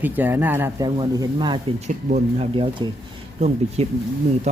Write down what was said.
พิจารณานะครับ แต่งวดนี้เห็นมาเป็นชุดบนนะครับ เดี๋ยวจะลงไปคลิปมือต่อ